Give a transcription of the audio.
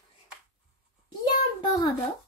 Bien bord à bord.